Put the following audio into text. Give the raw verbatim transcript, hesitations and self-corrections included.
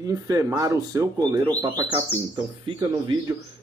Enfemar o seu coleiro ou papa-capim. Então fica no vídeo.